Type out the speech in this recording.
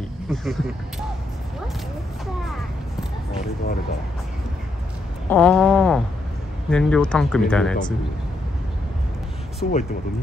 あれがあれだ。ああ、燃料タンクみたいなやつ。そうは言っても。